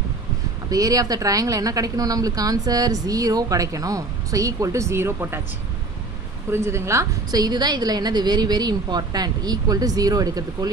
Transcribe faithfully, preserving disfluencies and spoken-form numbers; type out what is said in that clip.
அப்போ area of the triangle என்ன கிடைக்கணும் நம்மளுக்கு? ஆன்சர் ஜீரோ கிடைக்கணும். So equal to zero போட்டாச்சு. புரிஞ்சுதுங்களா? ஸோ இதுதான் இதில் என்னது, very very important, equal to zero எடுக்கிறது.